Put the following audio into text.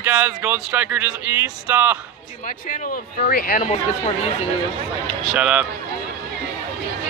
Guys, Goldstriker just e-stop. Dude, my channel of furry animals gets more views than you. Shut up.